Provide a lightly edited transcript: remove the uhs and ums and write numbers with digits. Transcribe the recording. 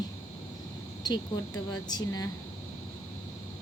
ঠিক করতে পারছি না।